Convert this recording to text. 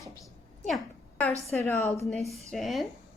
Yap. Sarı aldı Nesrin.